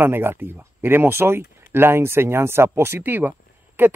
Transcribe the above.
Negativa. Miremos hoy la enseñanza positiva que